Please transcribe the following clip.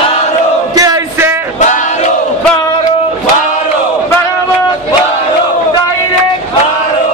কে আইছে? বারো। বারো। বারো। বারো। ডাইরেক্ট।